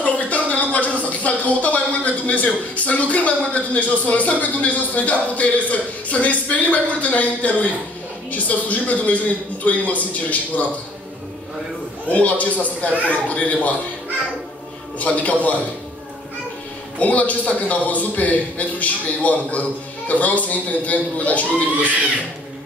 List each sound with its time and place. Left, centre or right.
0.0 s a man's voice: left
12.1 s a man's voice: left
15.0 s a man's voice: left
17.0 s a man's voice: left